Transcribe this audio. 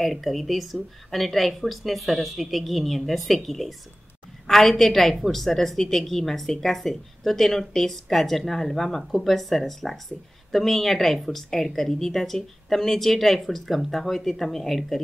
Add કરી દઈશું અને ડ્રાયફ્રૂટ્સને સરસ રીતે ઘીની અંદર શેકી લઈશું. આ રીતે ડ્રાયફ્રૂટ્સ સરસ રીતે ઘીમાં શેકાશે તો તેનો ટેસ્ટ ગાજરના હલવામાં ખૂબ જ સરસ લાગશે. તો મેં અહીંયા dry fruits add કરી દીધા છે. તમને જે ડ્રાયફ્રૂટ્સ ગમતા હોય તે તમે એડ કરી.